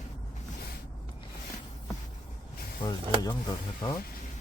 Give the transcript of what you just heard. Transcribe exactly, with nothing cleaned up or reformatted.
이걸 이제 연결해서.